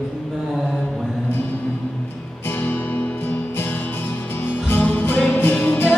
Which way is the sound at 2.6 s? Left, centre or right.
Left.